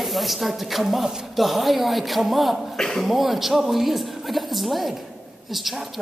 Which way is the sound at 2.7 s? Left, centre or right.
Centre.